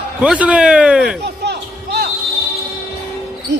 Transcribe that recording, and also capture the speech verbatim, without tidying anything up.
Good 수비!